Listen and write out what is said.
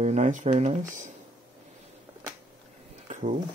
Very nice, very nice. Cool.